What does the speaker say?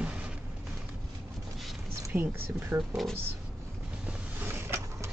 It's pinks and purples.